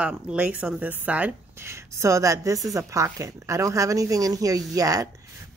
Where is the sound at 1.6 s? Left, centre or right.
Right.